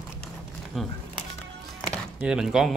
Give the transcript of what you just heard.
Như đây mình có.